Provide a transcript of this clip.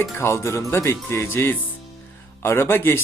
Kaldırımda bekleyeceğiz. Araba.